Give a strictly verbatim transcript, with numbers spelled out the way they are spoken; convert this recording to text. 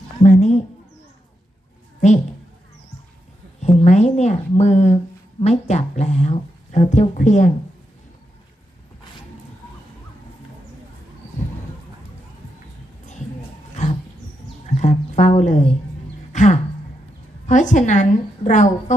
มานี่ นี่ เห็นไหมเนี่ย มือไม่จับแล้ว เราเที่ยวเคลี้ยง ครับ นะครับ เฝ้าเลย ค่ะ เพราะฉะนั้นเราก็